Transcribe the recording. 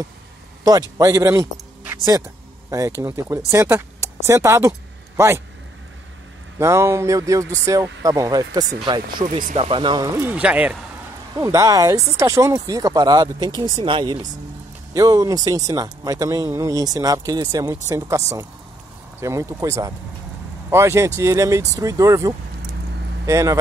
Todd, olha aqui pra mim. Senta. É, que não tem colher. Senta. Sentado. Vai. Não, meu Deus do céu. Tá bom, vai, fica assim, vai. Deixa eu ver se dá pra... Não, ih, já era. Não dá, esses cachorros não ficam parados. Tem que ensinar eles. Eu não sei ensinar, mas também não ia ensinar porque esse é muito sem educação. Esse é muito coisado. Ó, gente, ele é meio destruidor, viu? É, nós vai.